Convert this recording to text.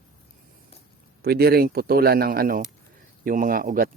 Pwede rin putulan ng ano, yung mga ugat.